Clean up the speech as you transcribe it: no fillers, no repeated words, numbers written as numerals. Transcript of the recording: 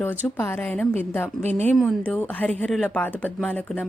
రోజు పారాయణం విందాం. వినే ముందు హరిహరుల పాదపద్మాలకు.